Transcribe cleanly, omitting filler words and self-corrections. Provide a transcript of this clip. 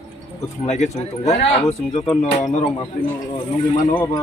Kuthumlaigwi chwng tongo. Abo chwng joto no norok mangpili nugwi mano obo.